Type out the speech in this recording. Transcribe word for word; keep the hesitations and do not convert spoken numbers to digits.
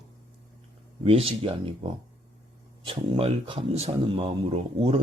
외식이 아니고 정말 감사하는 마음으로 우러.